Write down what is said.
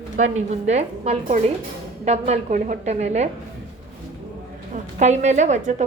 ಬನ್ನಿ ಮುಂದೆ, ಮಲ್ಕೊಳ್ಳಿ, ಡಬ್ ಮಲ್ಕೊಳ್ಳಿ ಹೊಟ್ಟೆ ಮೇಲೆ. ಕೈ ಮೇಲೆ ವಜ್ಜೆ.